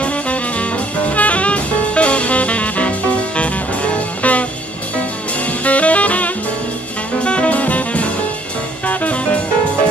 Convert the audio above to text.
(no speech)